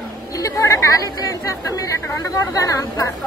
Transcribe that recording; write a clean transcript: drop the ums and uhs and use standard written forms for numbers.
ఇల్లు కూడా ఖాళీ చేయించేస్తాం, మీరు ఇక్కడ ఉండకూడదు అని అంటున్నారు.